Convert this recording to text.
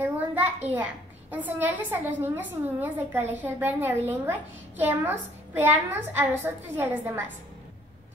Segunda idea. Enseñarles a los niños y niñas del Colegio Alvernia Bilingüe que debemos cuidarnos a nosotros y a los demás.